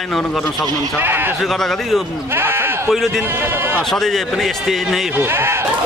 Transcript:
गर्न सक्नुहुन्छ। अनि त्यसले गर्दाखेरि यो पहिलो दिन सधैँ पनि यस्तै नै हो।